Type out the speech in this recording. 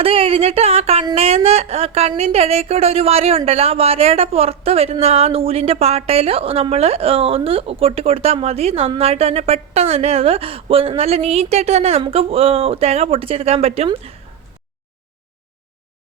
അത് കഴിഞ്ഞിട്ട് ആ കണ്ണേന്ന് കണ്ണിന്റെ ഇടയിൽ കൂടെ ഒരു വരയുണ്ടല്ലോ, ആ വരയുടെ പുറത്ത് വരുന്ന ആ നൂലിന്റെ പാട്ടയിൽ നമ്മൾ ഒന്ന് കൊട്ടി കൊടുത്താൽ മതി. നന്നായിട്ട് തന്നെ പെട്ടെന്ന് തന്നെ അത് നല്ല നീറ്റായിട്ട് തന്നെ നമുക്ക് തേങ്ങ പൊട്ടിച്ചെടുക്കാൻ പറ്റും.